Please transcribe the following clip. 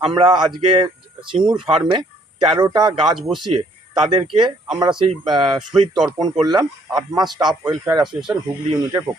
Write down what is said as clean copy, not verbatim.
আমরা আজকে সিঙ্গুর ফার্মে 13টা গাছ বসিয়ে তাদেরকে আমরা সেই শহীদ তর্পণ করলাম আত্মা staff welfare association Hooghly ইউনিটের পক্ষ।